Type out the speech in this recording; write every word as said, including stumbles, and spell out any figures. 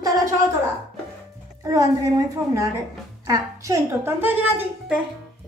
Tutta la ciotola. Lo andremo a infornare a centottanta gradi per